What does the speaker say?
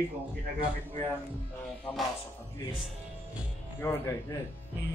Kung ginagamit mo yan pamasok, at least you're guided.